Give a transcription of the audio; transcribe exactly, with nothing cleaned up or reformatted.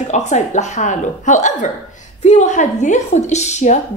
Oxide لحاله. However، في واحد ياخذ أشياء.